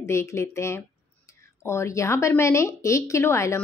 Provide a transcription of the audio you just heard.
देख लेते हैं। और यहाँ पर मैंने 1 किलो आयला।